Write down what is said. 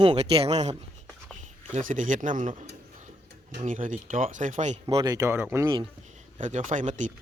ฮู้ก็แจ้งมาครับ เดี๋ยวสิได้เฮ็ดนำเนาะ มื้อนี้ค่อยสิเจาะใส่ไฟบ่ได้เจาะดอกมันมีเดี๋ยวจะเอาไฟมาติด